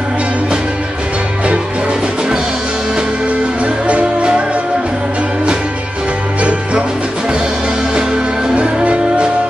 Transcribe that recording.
There comes a time. There comes a time.